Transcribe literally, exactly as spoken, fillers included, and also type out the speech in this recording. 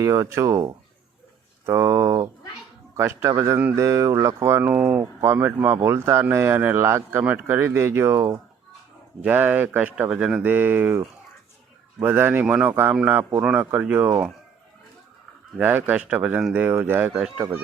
રહ્યો છું. તો કષ્ટભંજન દેવ લખવાનું કોમેન્ટમાં ભૂલતા નહીં અને લાઈક કમેન્ટ કરી દેજો. જય કષ્ટભંજન દેવ. બધાની મનોકામના પૂર્ણ કરજો. જય કષ્ટભંજન દેવ, જય કષ્ટભંજન.